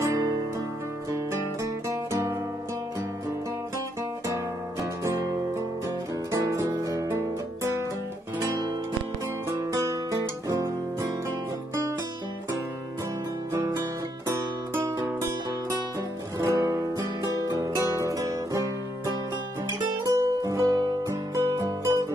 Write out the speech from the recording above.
(no speech)